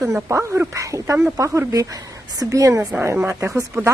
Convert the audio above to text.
На пагорб, і там на пагорбі собі, я не знаю, мати господарство.